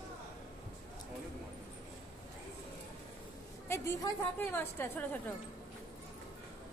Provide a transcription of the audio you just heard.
এই দীঘায় থাকে এই মাছটা, ছোট ছোট।